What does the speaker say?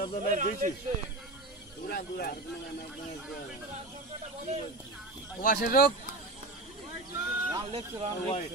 Over শেষ হোক।